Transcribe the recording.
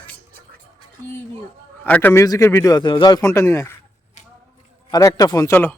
আর একটা মিউজিকের ভিডিও আছে, যাও ফোনটা নিয়ে আয়। আর একটা ফোন, চলো।